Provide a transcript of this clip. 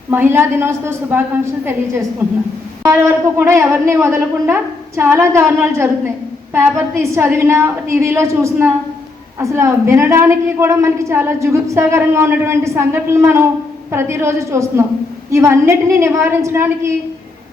మహిళా దినోత్సవ శుభాకాంక్షలు తెలియజేసుకుంటున్నాను. వారి వరకు కూడా ఎవరిని వదలకుండా చాలా దారుణాలు జరుగుతున్నాయి. పేపర్ తీసి చదివినా, టీవీలో చూసినా అసలు వినడానికి కూడా మనకి చాలా జుగుప్సాకరంగా ఉన్నటువంటి సంఘటనలు మనం ప్రతిరోజు చూస్తున్నాం. ఇవన్నిటినీ నివారించడానికి.